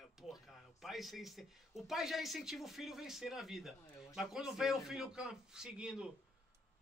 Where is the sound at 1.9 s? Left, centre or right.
Centre.